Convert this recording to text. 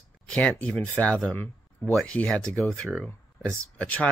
Can't even fathom what he had to go through as a child.